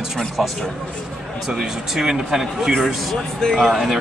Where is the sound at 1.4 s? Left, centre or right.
Centre.